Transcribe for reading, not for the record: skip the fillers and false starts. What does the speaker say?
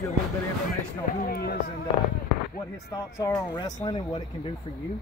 You a little bit of information on who he is and what his thoughts are on wrestling and what it can do for you.